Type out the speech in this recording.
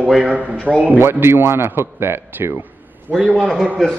Away uncontrollably. What do you want to hook that to? Where you want to hook this